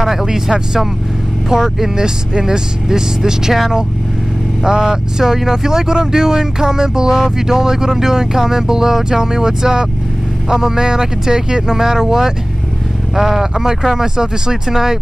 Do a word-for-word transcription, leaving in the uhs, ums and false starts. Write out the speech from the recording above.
At least have some part in this in this this this channel. Uh, so you know, if you like what I'm doing, comment below. If you don't like what I'm doing, comment below. Tell me what's up. I'm a man, I can take it no matter what. Uh, I might cry myself to sleep tonight.